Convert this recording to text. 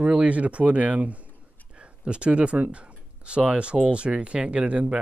Real easy to put in. There's two different size holes here. You can't get it in back.